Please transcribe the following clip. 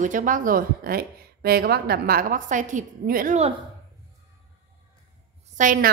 Cho bác rồi. Đấy, về các bác đảm bảo các bác xay thịt nhuyễn luôn. Xay nắm.